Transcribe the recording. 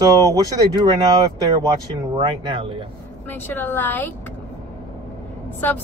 So what should they do right now if they're watching right now, Leah? Make sure to like, subscribe.